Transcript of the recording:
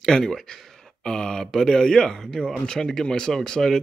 Anyway, but yeah, you know, I'm trying to get myself excited.